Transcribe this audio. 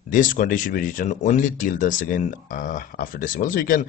This quantity should be written only till the second after decimal. So you can